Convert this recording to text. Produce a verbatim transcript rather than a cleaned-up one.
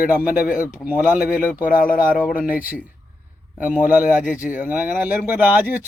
അമ്മന്റെ മോഹൻലാലിന്റെ പേരിൽ ഇപ്പോൾ ഒരാളൊരു ആരോപണം ഉന്നയിച്ച് മോഹൻലാൽ രാജിവെച്ച്, അങ്ങനെ അങ്ങനെ എല്ലാവരും ഇപ്പോൾ രാജിവെച്ചു.